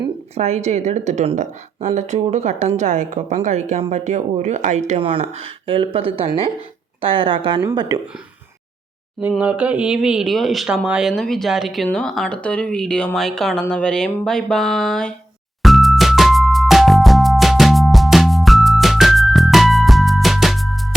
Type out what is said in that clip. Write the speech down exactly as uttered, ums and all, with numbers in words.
Fry ചെയ്തെടുത്തിട്ടുണ്ട്. നല്ല ചൂട് കട്ടൻ ചായക്കൊപ്പം കഴിക്കാൻ പറ്റിയ ഒരു ഐറ്റമാണ്. എളുപ്പത്തിൽ തന്നെ തയ്യാറാക്കാനും പറ്റും. നിങ്ങൾക്ക് ഈ വീഡിയോ ഇഷ്ടമായെന്ന് വിചാരിക്കുന്നു. അടുത്തൊരു വീഡിയോയുമായി കാണുന്നവരെയും ബൈ ബൈ.